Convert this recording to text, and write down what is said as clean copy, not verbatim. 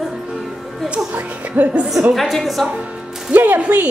Oh my God, so Can I take this off? Yeah, please.